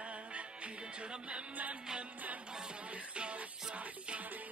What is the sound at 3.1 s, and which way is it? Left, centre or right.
Music, right.